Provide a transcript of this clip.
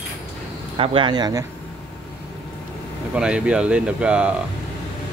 Áp ga như nào nhé. Con này bây giờ lên được.